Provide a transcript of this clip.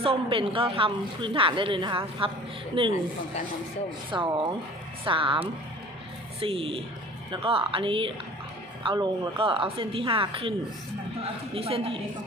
ส้มเป็นก็ทำพื้นฐานได้เลยนะคะ พับหนึ่ง ของการทำส้ม สองสาม สี่แล้วก็อันนี้ เอาลงแล้วก็เอาเส้นที่ห้าขึ้น นี่เส้นที่